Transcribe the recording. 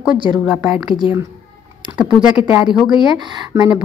को ज़रूर आप ऐड कीजिए। तो पूजा की तैयारी हो गई है। मैंने।